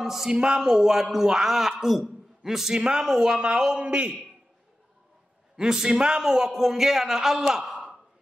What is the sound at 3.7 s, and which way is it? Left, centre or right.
Mantra, right.